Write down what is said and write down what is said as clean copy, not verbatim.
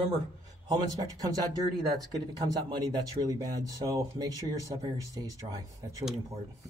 Remember, home inspector comes out dirty, that's good. If it comes out muddy, that's really bad. So make sure your subarea stays dry. That's really important.